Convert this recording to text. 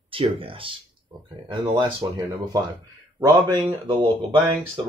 Tear gas. Okay, and the last one here, number 5. Robbing the local banks. The